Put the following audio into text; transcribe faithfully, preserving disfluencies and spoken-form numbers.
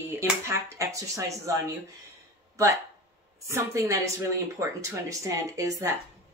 Impact exercises on you. But something that is really important to understand is that